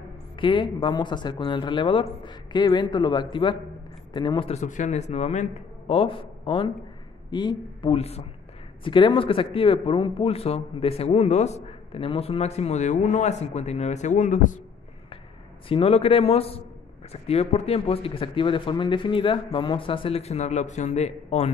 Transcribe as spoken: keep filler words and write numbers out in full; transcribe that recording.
¿Qué vamos a hacer con el relevador? ¿Qué evento lo va a activar? Tenemos tres opciones nuevamente: off, on y pulso. Si queremos que se active por un pulso de segundos, tenemos un máximo de uno a cincuenta y nueve segundos. Si no lo queremos, que se active por tiempos y que se active de forma indefinida, vamos a seleccionar la opción de on.